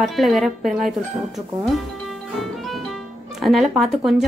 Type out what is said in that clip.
பருப்பில் வேறு பெருங்காயத்தூள் போட்டிருக்கோம், அதனால் பார்த்து கொஞ்சம்.